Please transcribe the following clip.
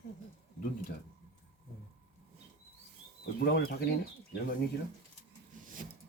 দুধ দিতে হবে। ওই বুড়ো আমাদের ফাঁকে নিয়ে নে, যেরকম নিয়েছিলাম।